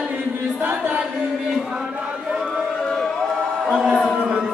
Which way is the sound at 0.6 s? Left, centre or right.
Right.